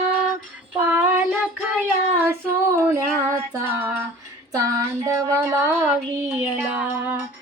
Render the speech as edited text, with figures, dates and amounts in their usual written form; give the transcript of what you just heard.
पालखया सोन्याचा चांदवा लावियला.